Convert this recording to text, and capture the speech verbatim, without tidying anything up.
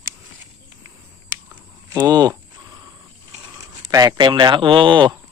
โอ้ แตกเต็มเลยครับ โอ้